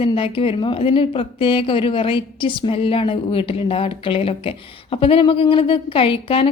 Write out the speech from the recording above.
ഉണ്ടാക്കി വരുമ്പോൾ അതിനൊരു പ്രത്യേക ഒരു വെറൈറ്റി സ്മെല്ലാണ് വീട്ടിലുണ്ടാവുക, അടുക്കളയിലൊക്കെ. അപ്പോൾ തന്നെ നമുക്കിങ്ങനെ ഇത് കഴിക്കാനൊക്കെ.